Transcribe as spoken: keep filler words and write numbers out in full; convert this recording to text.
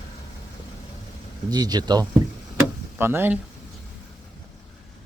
Digital панель.